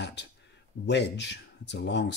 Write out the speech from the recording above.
That wedge, it's a long